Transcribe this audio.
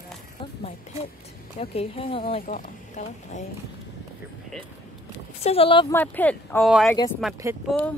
Love my pit. Okay, hang on, I got play. Your pit? It says I love my pit. Oh, I guess my pit bull.